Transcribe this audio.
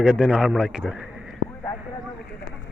ಗದ್ದೆನ ಹಾಳು ಮಾಡಾಕಿದೆ.